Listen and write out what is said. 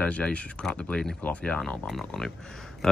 Says, yeah, you should crack the bleed nipple off. Yeah, I know, but I'm not going to.